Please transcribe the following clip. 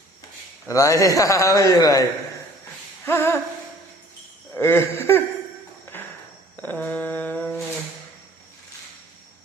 อะไร ไม่อะไร เออ